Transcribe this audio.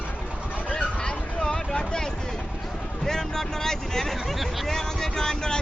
এরম ডর ডরাইছি না।